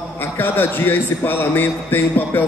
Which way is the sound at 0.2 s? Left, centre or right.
Left.